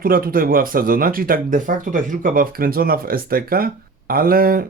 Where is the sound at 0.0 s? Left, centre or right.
Right.